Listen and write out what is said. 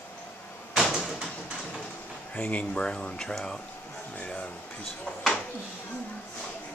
Hanging brown trout made out of a piece of wood.